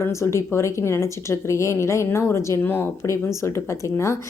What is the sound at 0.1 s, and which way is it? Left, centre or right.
Speech, left.